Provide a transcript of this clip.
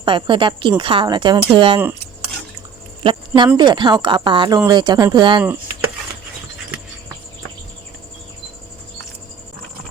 ไปเพื่อดับกลิ่นคาวนะจ๊ะเพื่อนๆ และน้ำเดือดเฮาก็เอาปลาลงเลยจ้ะเพื่อนๆ